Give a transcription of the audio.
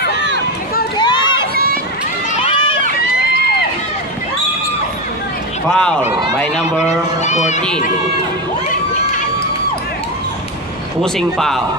Foul by number 14. Pushing foul.